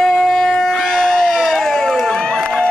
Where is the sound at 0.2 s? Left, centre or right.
Centre.